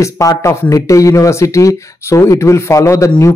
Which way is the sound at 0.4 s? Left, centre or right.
Left.